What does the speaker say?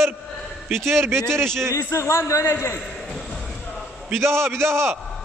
Bitir, bitir işi. İyi sık lan, dönecek. Bir daha, bir daha.